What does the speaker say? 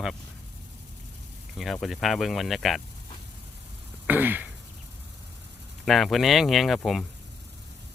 ครับ นี่ครับก็จะพาเบิ่งบรรยากาศ น้ำเพิ่นแห้งแห้งครับผม